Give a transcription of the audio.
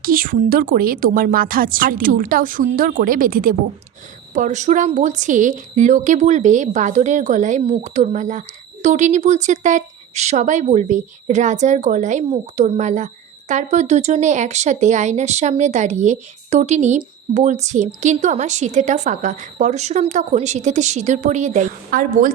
কি সুন্দর করে তোমার মাথা আর চুলটাও সুন্দর করে বেঁধে দেব। পরশুরাম বলছে, লোকে বলবে বাদরের গলায় মুক্তোর মালা। তটিনী বলছে, ত্যাট, সবাই বলবে রাজার গলায় মুক্তোর মালা। তারপর দুজনে একসাথে আয়নার সামনে দাঁড়িয়ে তটিনী বলছে, কিন্তু আমার সিথেটা ফাঁকা। পরশুরাম তখন সিথেতে সিঁদুর পরিয়ে দেয় আর বলছে।